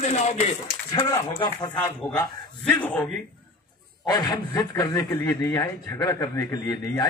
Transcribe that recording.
लाओगे, झगड़ा होगा, फसाद होगा, जिद होगी। और हम जिद करने के लिए नहीं आए, झगड़ा करने के लिए नहीं आए।